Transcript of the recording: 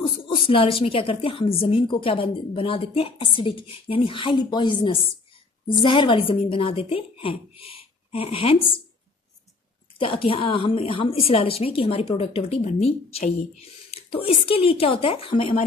उस लालच में क्या करते हैं, हम ज़मीन को क्या बना देते हैं, एसिडिक यानी हाईली पॉइजनस, जहर वाली ज़मीन बना देते हैं। हेंस कि हम इस लालच में कि हमारी प्रोडक्टिविटी बढ़नी चाहिए। तो इसके लिए क्या होता है, हमें हमारी।